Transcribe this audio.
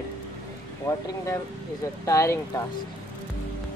Watering them is a tiring task.